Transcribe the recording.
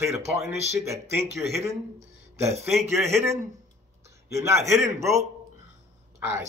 Played a part in this shit that think you're hidden, you're not hidden, bro. All right.